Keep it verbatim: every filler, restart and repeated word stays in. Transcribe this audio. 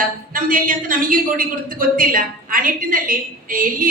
ನಮ್ದು ಎಲ್ಲಿ ಅಂತ ನಮಗೆ ಗೋಡಿ ಗುರುತು ಗೊತ್ತಿಲ್ಲ. ಆ ನಿಟ್ಟಿನಲ್ಲಿ ಎಲ್ಲಿ.